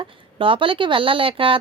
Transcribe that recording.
లోపలికి వెళ్ళలేక.